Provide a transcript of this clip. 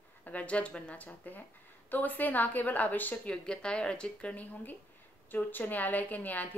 अगर जज बनना चाहते हैं तो उसे न केवल आवश्यक योग्यताएं अर्जित करनी होंगी जो उच्च न्यायालय के।